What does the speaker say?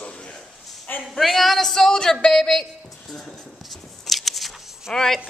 And bring on a soldier, baby. All right.